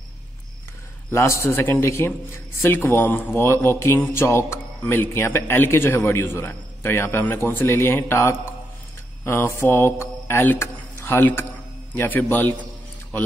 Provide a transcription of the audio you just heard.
Last second देखिए, silk worm, walking, chalk, milk. यहाँ पे एल के जो है वर्ड यूज हो रहा है, तो यहाँ पे हमने कौन से ले लिए हैं, टाक, फॉक, एल्क, हल्क या फिर बल्क। और